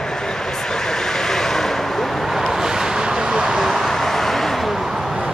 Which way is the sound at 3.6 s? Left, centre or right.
Centre.